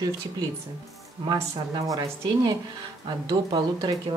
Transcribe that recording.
В теплице. Масса одного растения до 1,5 кг.